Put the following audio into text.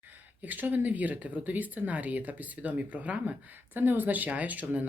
Якщо ви не вірите в родові сценарії та підсвідомі програми, це не означає, що вони